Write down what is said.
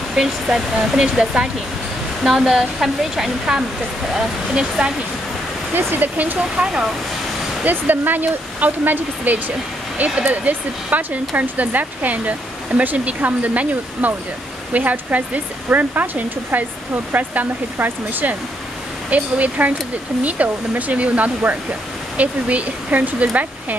Finish the setting. Now the temperature and time just finish setting. This is the control panel. This is the manual automatic switch. If this button turns to the left hand, the machine becomes the manual mode. We have to press this green button to press down the heat press machine. If we turn to the middle, the machine will not work. If we turn to the right hand,